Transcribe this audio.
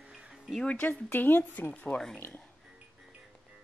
You were just dancing for me.